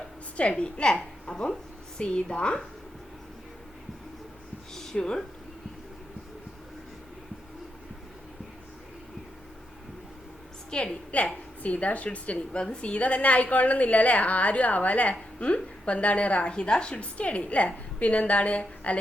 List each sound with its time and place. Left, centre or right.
0.3 s a woman's voice: left
4.7 s a sound: centre
4.9 s a woman's voice: left
10.7 s a woman's voice: left
11.1 s a woman's voice: left
12.5 s a woman's voice: left